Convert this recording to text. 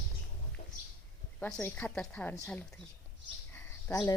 પાછો એ ખાતર થવાનું ચાલુ થઈ જાય. તો હાલો.